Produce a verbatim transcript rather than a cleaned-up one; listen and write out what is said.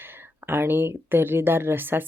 आणि तर्रीदार रस्सा.